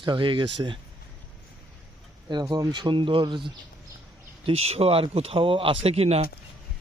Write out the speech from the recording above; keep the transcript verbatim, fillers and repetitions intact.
হয়ে গেছে। এরকম সুন্দর দৃশ্য আর কোথাও আছে কি না।